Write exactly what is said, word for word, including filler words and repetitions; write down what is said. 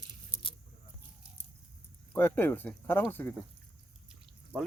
কয়েকটাই উঠছে, খারাপ হচ্ছে কিন্তু।